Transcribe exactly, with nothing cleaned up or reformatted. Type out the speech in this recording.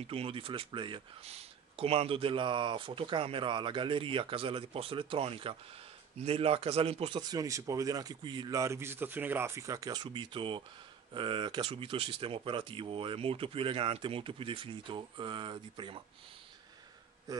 Uno di Flash Player. Comando della fotocamera, la galleria, casella di posta elettronica. Nella casella impostazioni si può vedere anche qui la rivisitazione grafica che ha subito, eh, che ha subito il sistema operativo, è molto più elegante, molto più definito eh, di prima.